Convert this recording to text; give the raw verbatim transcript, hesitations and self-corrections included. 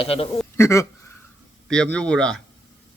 เตรียมอยู่บุอ่ะ